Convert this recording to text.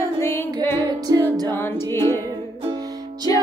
Linger till dawn, dear.